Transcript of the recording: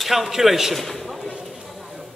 Calculation.